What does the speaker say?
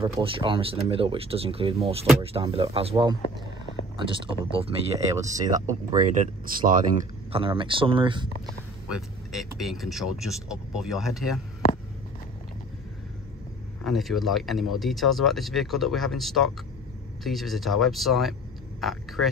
Upholstery armrest in the middle, which does include more storage down below as well. And just up above me, you're able to see that upgraded sliding panoramic sunroof, with it being controlled just up above your head here. And if you would like any more details about this vehicle that we have in stock, please visit our website at